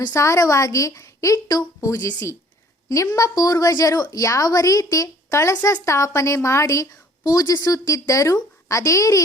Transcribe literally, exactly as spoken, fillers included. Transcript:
ಅನುಸಾರವಾಗಿ ಇಟ್ಟು ಪೂಜಿಸಿ. ನಿಮ್ಮ ಪೂರ್ವಜರು ಯಾವ ರೀತಿ ಕಳಸ ಸ್ಥಾಪನೆ ಮಾಡಿ ಪೂಜಿಸುತ್ತಿದ್ದರು, ಅದೇ ರೀತಿ.